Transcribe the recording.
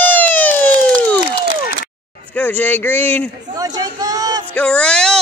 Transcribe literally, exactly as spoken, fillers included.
Let's go, Jay Green. Let's go, Jacob. Let's go, Royal.